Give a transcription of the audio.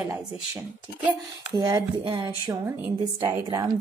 Realization. ठीक है, here shown in this diagram.